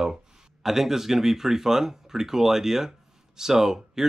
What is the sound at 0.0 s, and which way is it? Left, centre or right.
Speech, centre.